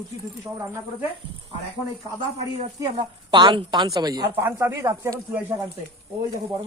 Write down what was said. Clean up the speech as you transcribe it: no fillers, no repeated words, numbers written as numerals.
লুচি Tucci সব রান্না করেছে। আর এখন এই কাদা পাড়িয়ে যাচ্ছি আমরা, পান পান চাবাইয়ে। আর পান চাবিয়ে যাচ্ছি এখন চুয়াই শাক আনতে। ওই দেখো বড়।